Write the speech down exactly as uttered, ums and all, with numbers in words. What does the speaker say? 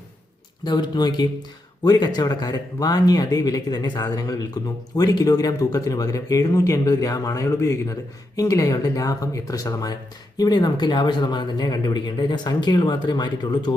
ഇതാ ഒരു നോക്കി, ഒരു കച്ചവടക്കാരൻ വാങ്ങിയ അതേ വിലയ്ക്ക് തന്നെ സാധനങ്ങൾ വിൽക്കുന്നു. ഒരു കിലോഗ്രാം തൂക്കത്തിന് പകരം എഴുന്നൂറ്റി അൻപത് ഗ്രാമാണ് അയാൾ ഉപയോഗിക്കുന്നത്. എങ്കിൽ അയാളുടെ ലാഭം എത്ര ശതമാനം? ഇവിടെ നമുക്ക് ലാഭ ശതമാനം തന്നെ കണ്ടുപിടിക്കേണ്ടത്. ഞാൻ സംഖ്യകൾ മാത്രമേ മാറ്റിയിട്ടുള്ളൂ.